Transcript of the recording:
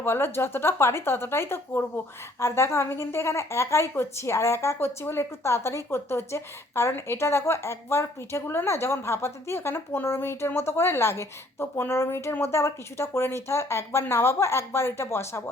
বলো, যতটা পারি ততটাই তো করব। আর দেখো আমি কিন্তু এখানে একাই করছি, আর একা করছি বলে একটু তাড়াতাড়ি করতে হচ্ছে, কারণ এটা দেখো একবার পিঠেগুলো না যখন ভাপাতে দিই ওখানে 15 মিনিটের মতো করে লাগে, তো 15 মিনিটের মধ্যে আবার কিছুটা করে নিতে হয়, একবার নামাবো একবার এটা বসাবো।